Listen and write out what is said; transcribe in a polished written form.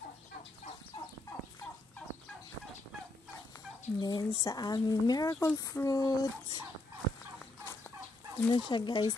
And then sa aming miracle fruit. Ano siya guys?